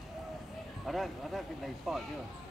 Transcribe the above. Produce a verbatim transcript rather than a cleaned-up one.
I don't. I don't think they bite, do they?